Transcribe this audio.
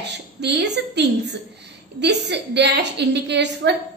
These things. This dash indicates for.